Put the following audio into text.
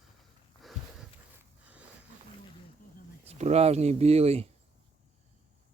Справжній білий.